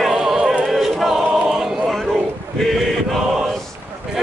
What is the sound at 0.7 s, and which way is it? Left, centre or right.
Choir, centre.